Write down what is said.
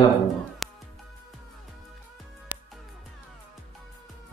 Aroma.